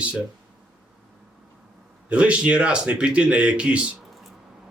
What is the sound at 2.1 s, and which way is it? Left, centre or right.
Speech, centre.